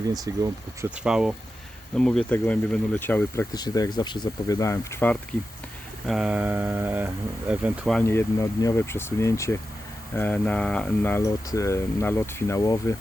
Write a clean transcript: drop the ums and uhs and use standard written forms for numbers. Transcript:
Więcej gołąbków przetrwało. No mówię, te gołębie będą leciały praktycznie tak jak zawsze zapowiadałem w czwartki. Ewentualnie jednodniowe przesunięcie na lot finałowy.